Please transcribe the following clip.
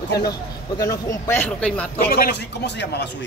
Porque no fue un perro que mató. ¿Cómo se llamaba su hijo?